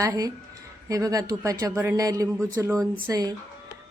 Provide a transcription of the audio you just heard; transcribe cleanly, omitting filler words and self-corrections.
आहे. हे बघा, तुपाच्या बरण्या, लिंबूचं लोणचं आहे.